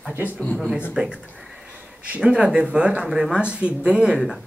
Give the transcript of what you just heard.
Acest lucru respect. Și, într-adevăr, am rămas fidel.